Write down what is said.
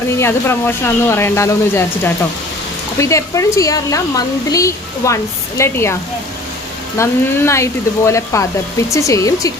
ഇനി അത് പ്രൊമോഷനാണെന്ന് പറയണ്ടല്ലോ എന്ന് വിചാരിച്ചിട്ടാട്ടോ. അപ്പോൾ ഇത് എപ്പോഴും ചെയ്യാറില്ല, മന്ത്ലി വൺസ് അല്ലേ ടിയാ? നന്നായിട്ട് ഇതുപോലെ പതപ്പിച്ച് ചെയ്യും.